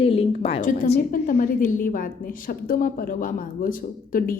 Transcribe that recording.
Link bio. જો તમે પણ તમારી દિલની વાતને શબ્દોમાં પરોવવા માંગો છો તો.